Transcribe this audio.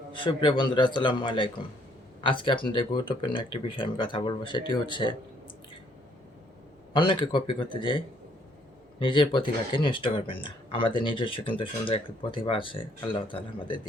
সুপ্রিয় বন্ধুরা, আসসালামু আলাইকুম। আজকে আপনাদের গুরুত্বপূর্ণ একটি বিষয় আমি কথা বলবো, সেটি হচ্ছে অন্যকে কপি করতে যেয়ে নিজের প্রতিভাকে নষ্ট করবেন না। আমাদের নিজস্ব কিন্তু সুন্দর একটি প্রতিভা আছে, আল্লাহ তাআলা আমাদের।